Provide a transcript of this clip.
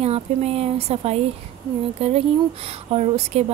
यहाँ पे मैं सफाई कर रही हूँ और उसके बाद।